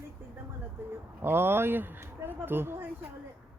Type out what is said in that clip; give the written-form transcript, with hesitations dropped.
Tignan mo, natuyo. Ay, Pero mabubuhay siya ulit.